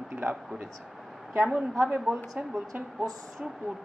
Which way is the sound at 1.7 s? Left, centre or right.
Centre.